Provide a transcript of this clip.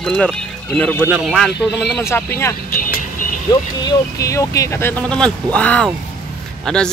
Bener-bener mantul teman-teman sapinya. Yoki, yoki, yoki katanya teman-teman. Wow, ada.